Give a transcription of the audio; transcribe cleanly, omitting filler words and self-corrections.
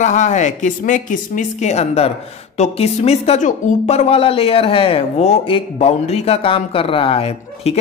रहा है, किसमें? किशमिश के अंदर। तो किशमिश का जो ऊपर वाला लेयर है वो एक बाउंड्री का काम कर रहा है, ठीक है।